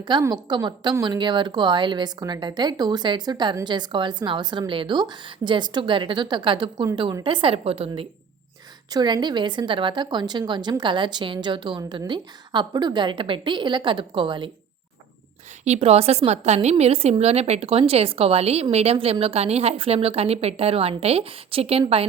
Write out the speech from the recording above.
ఇంకా ముక్క మొత్తం మునిగే వరకు ఆయిల్ వేసుకున్నట్టయితే 2 సైడ్స్ టర్న్ చేసుకోవాల్సిన అవసరం లేదు. జస్ట్ గరిటెతో కదుపుకుంటూ ఉంటే సరిపోతుంది. చూడండి, వేసిన తర్వాత కొంచెం కొంచెం కలర్ చేంజ్ అవుతూ ఉంటుంది. అప్పుడు గరిటె పెట్టి ఇలా కదుపుకోవాలి. ఈ ప్రాసెస్ మొత్తాన్ని మీరు సిమ్లోనే పెట్టుకొని చేసుకోవాలి. మీడియం ఫ్లేమ్లో కానీ హై ఫ్లేమ్లో కానీ పెట్టారు అంటే చికెన్ పైన